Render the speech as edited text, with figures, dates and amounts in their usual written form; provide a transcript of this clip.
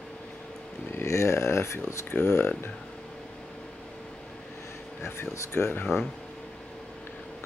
Yeah, that feels good. That feels good, huh?